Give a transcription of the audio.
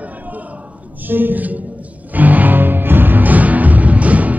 Shake it.